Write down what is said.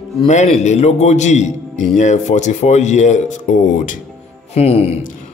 44, ìyẹn 44 years old.